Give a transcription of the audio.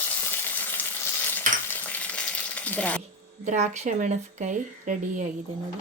ದ್ರಾಕ್ಷಿ ಮೆಣಸಿಕಾಯಿ ರೆಡಿಯಾಗಿದೆ ನೋಡಿ.